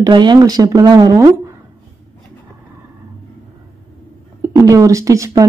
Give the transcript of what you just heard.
Triangle ஷேப்பில் தான் வரும். இங்கே ஒரு ஸ்டிச்.